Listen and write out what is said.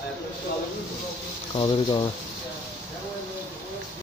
Qalır, qalır.